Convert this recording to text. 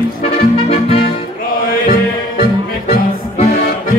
Freue mich, dass der